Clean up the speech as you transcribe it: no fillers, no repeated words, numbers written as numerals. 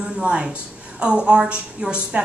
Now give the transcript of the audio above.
Moonlight, O arch your